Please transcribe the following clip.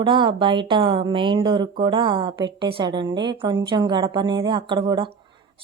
కూడా బయట main door కూడా పెట్టేశాడండి. కొంచెం గడప అనేది అక్కడ కూడా.